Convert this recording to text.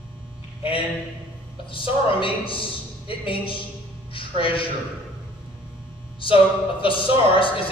And a thesaurus means treasure. So a thesaurus is